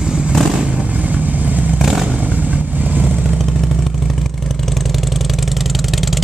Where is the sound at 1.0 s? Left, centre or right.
Right.